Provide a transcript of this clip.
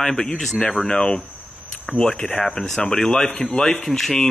But you just never know what could happen to somebody. Life can change.